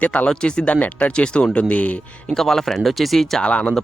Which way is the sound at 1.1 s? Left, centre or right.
Left.